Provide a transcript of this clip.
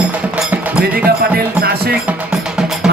Vedika Patil, Nashik.